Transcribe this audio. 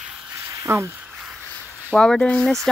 While we're doing this,